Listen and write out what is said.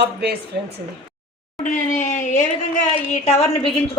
Base friends ఇది. ఇప్పుడు నేను ఏ విధంగా ఈ టవర్ని బిగించుకో.